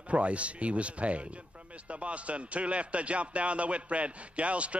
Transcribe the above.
Price he was paying. From Mr. Boston, two left to jump now in the Whitbread. Galstrom.